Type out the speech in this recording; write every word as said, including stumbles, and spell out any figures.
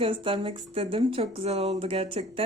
Göstermek istedim. Çok güzel oldu gerçekten.